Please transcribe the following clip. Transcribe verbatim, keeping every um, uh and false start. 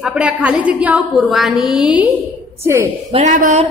આપણે આ ખાલી જગ્યાઓ પૂરવાની છે, બરાબર?